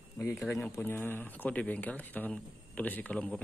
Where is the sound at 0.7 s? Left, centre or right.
Left.